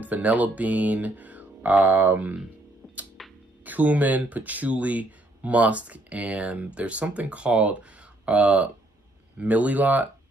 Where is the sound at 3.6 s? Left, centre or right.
Right.